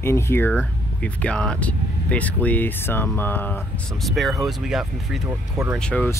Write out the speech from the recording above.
In here, we've got basically some spare hose we got from 3/4 inch hose.